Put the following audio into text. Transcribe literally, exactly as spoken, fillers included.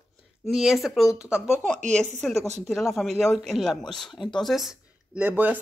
Ni este producto tampoco. Y este es el de consentir a la familia hoy en el almuerzo. Entonces les voy a